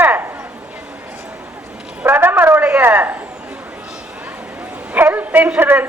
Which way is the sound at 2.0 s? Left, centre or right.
Right.